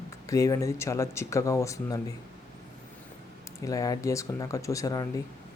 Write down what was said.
Gravy అనేది చాలా చిక్కగా వస్తుందండి. ఇలా యాడ్ చేసుకున్నాక చూసారా అండి.